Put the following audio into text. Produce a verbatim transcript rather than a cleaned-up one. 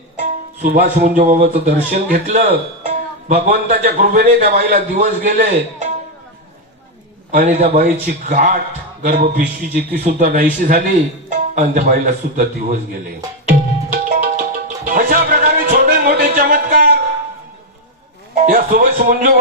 सुभाष मुंजो बाबाचं दर्शन घेतलं. भगवंताच्या कृपेने त्या बाईला दिवस गेले आणि त्या बाईची गाठ गर्भपिशवीची ती सुद्धा नाहीशी झाली आणि त्या बाईला सुद्धा दिवस गेले. अशा प्रकारे छोटे मोठे चमत्कार या सुभाष मुंजो.